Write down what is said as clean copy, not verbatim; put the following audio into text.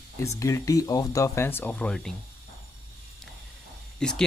is guilty of the offence of rioting. इसके